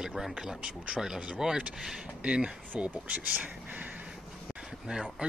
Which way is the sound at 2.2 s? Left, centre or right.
Right.